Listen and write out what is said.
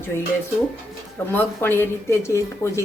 જોઈ લેશું. તો મગ પણ એ રીતે જ એ જ.